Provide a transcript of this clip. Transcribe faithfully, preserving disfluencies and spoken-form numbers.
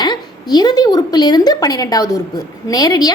இறுதி உறுப்பிலிருந்து பன்னிரெண்டாவது உறுப்பு நேரடியாக.